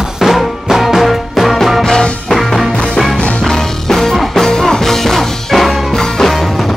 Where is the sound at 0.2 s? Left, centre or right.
Centre.